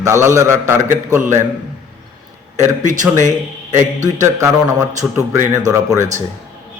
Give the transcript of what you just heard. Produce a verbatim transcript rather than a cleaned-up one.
দালালেরা টার্গেট করলেন, এর পিছনে এক দুইটা কারণ আমার ছোট ব্রেনে ধরা পড়েছে।